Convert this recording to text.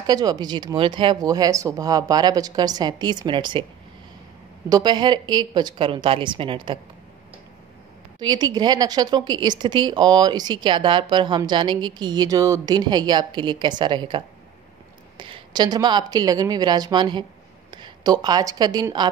का जो अभिजीत मुहूर्त है वो है सुबह 12:37 से दोपहर 1:39 तक। तो ये थी ग्रह नक्षत्रों की स्थिति और इसी के आधार पर हम जानेंगे कि ये जो दिन है ये आपके लिए कैसा रहेगा। चंद्रमा आपके लगन में विराजमान है, तो आज का दिन।